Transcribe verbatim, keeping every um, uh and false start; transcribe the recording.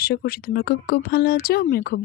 আশা করছি তোমরা খুব খুব ভালো আছো, আমি খুব।